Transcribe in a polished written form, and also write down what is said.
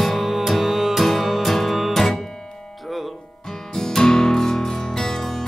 (no speech)